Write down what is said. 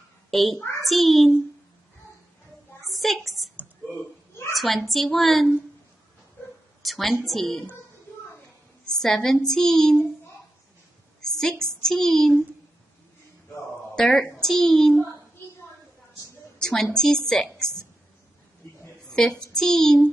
18, 6, 21, 20, 17, 16, 13, 26, 15.